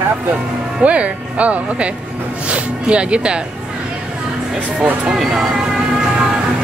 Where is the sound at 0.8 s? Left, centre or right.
Right.